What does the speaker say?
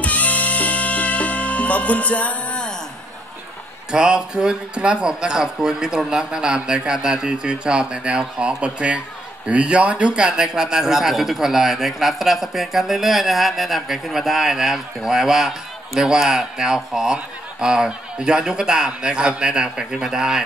ขอบคุณจ้า ขอบคุณครับผมนะขอบคุณมิตรรักนักรำนะครับนาที่ชื่นชอบในแนวของบทเพลงย้อนยุคกันนะครับนะทุกท่านทุกๆคนเลยนะครับสลับสับเปลี่ยนกันเรื่อยๆนะฮะแนะนำกันขึ้นมาได้นะถึงแม้ว่าเรียกว่าแนวของ ย้อนยุคก็ตามนะครับแนะนำกันขึ้นมาได้